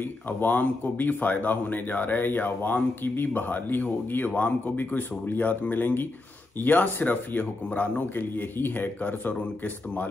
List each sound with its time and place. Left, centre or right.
0.0 s speech: left
4.3 s speech: left
4.7 s speech: left